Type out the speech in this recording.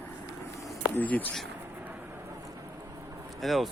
İlginç. Helal olsun.